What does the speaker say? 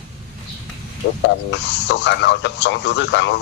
ตัวกัน ตัวกันเอาจากสองชุดด้วยกัน